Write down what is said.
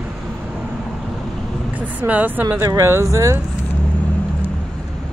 You can smell some of the roses.